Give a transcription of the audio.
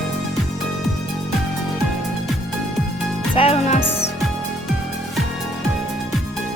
Це у нас.